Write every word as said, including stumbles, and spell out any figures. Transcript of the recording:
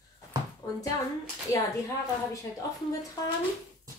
Und dann, ja, die Haare habe ich halt offen getragen.